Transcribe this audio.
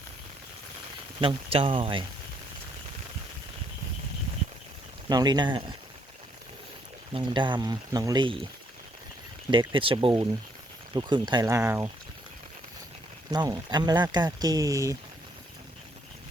น้องจอย น้องลีน่า น้องดำ น้องลี่ เด็กเพชรบูรณ์ ลูกครึ่งไทยลาว น้องอำลากากี